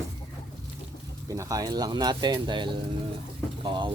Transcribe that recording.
Pinakain lang natin dahil kawawa.